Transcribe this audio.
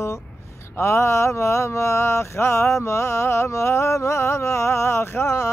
Ama.